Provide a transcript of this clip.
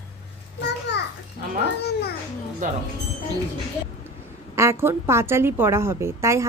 আমার দাঁড়াও। এখন পাঁচালি পড়া হবে, তাই।